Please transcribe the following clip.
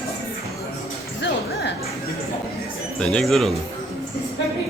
Güzel oldu, değil mi? Bence güzel oldu.